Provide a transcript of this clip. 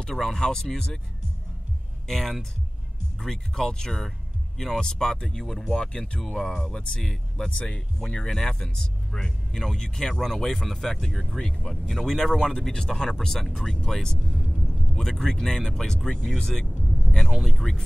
Around house music and Greek culture, you know, a spot that you would walk into, let's say when you're in Athens. Right. You know, you can't run away from the fact that you're Greek, but, you know, we never wanted to be just 100% Greek place with a Greek name that plays Greek music and only Greek.